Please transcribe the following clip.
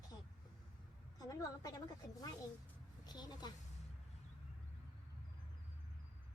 แขก ให้มันร่วงลงไปเดี๋ยวมันก็ขึ้นมาเอง โอเคนะจ๊ะ